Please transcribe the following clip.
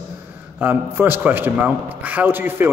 First question, Mount, how do you feel